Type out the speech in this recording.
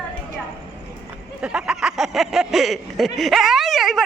এই এইবার।